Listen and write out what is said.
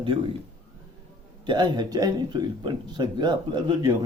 होईल, त्या ह्याच्यानेच होईल. पण सगळं आपला जो जेवण.